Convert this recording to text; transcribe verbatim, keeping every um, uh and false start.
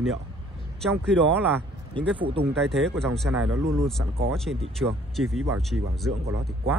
Liệu. Trong khi đó là những cái phụ tùng thay thế của dòng xe này nó luôn luôn sẵn có trên thị trường, chi phí bảo trì bảo dưỡng của nó thì quá.